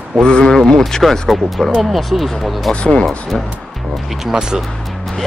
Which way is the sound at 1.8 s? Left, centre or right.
Centre.